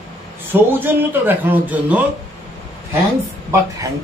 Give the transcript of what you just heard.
সৌজন্যতা দেখানোর জন্য thanks বা thank.